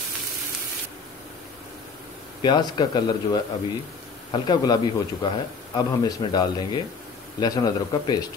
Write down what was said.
प्याज का कलर जो है अभी हल्का गुलाबी हो चुका है। अब हम इसमें डाल देंगे लहसुन अदरक का पेस्ट।